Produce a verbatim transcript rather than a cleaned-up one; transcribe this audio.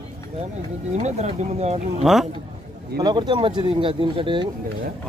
అలా కొడితే మంచిది ఇంకా దీనికంటే.